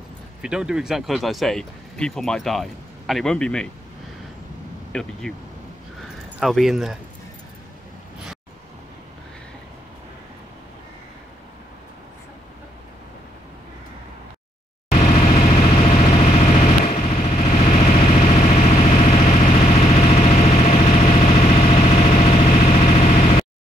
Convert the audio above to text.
If you don't do exactly as I say, people might die. And it won't be me. It'll be you. I'll be in there.